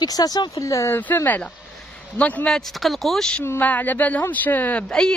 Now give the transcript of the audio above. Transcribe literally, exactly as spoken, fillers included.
Fixation في ال femelle، donc ما تتقلقوش، ما على بالهمش باي.